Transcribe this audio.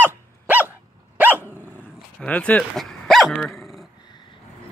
That's it. Remember,